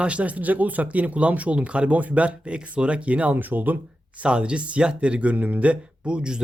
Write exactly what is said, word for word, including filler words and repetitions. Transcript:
Karşılaştıracak olursak da yeni kullanmış olduğum karbon fiber ve ekstra olarak yeni almış olduğum sadece siyah deri görünümünde bu cüzdan.